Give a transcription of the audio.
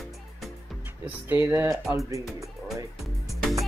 Just stay there, I'll bring you, alright?